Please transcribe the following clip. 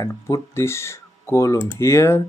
And put this column here.